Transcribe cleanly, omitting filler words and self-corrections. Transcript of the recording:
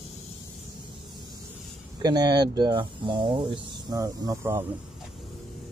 You can add more, it's no problem.